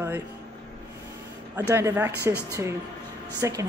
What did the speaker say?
I don't have access to second.